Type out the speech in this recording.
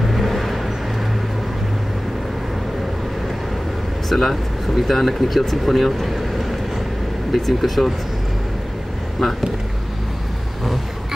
סלט, חביתה, נקניקיות צמחוניות, ביצים קשות. מה?